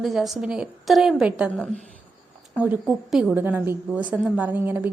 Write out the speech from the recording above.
ജാസ്മിന് എത്രയും പെട്ടെന്ന് ഒരു കുപ്പി കൊടുക്കണം ബിഗ് ബോസ് എന്നും പറഞ്ഞിങ്ങനെ ബിഗ്